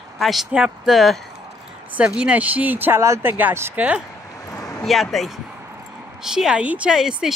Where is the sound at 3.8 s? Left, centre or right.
Centre.